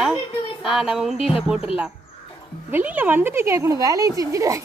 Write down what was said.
நம்ம உண்டியல்ல போட்டுடலாம். வெளியில வந்துட்டு கேட்கணும், வேலையை செஞ்சுட்டு.